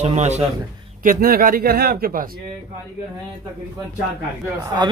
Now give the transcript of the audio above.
माशाअल्लाह। कितने कारीगर हैं आपके पास? ये कारीगर हैं तकरीबन 4 कारीगर।